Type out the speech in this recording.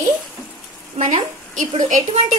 మనం ఇప్పుడు ఎటువంటి